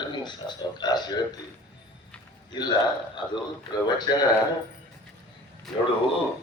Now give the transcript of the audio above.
ನಿಂಗೆ ಸಾವಕಾಶ ಹೇಳ್ತೀವಿ. ಇಲ್ಲ, ಅದು ಪ್ರವಚನ ನೋಡು.